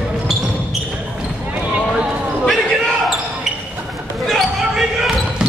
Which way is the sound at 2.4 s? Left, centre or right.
Centre.